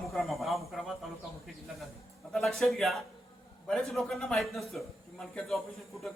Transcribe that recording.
मुक्रामाबाद. गाव मुक्रामाबाद, तालुका मुखेड, जिल्हा नांदेड. आता लक्षात घ्या, बऱ्याच लोकांना माहित नसतं की मणक्याचं ऑपरेशन कुठं.